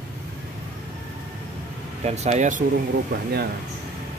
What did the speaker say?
Dan saya suruh merubahnya.